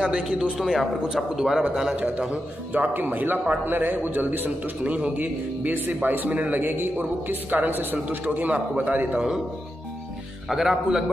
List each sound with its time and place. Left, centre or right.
0.0 s a man's voice: centre
0.6 s a man's voice: centre
2.7 s a man's voice: right
4.8 s a man's voice: right
10.5 s a man's voice: centre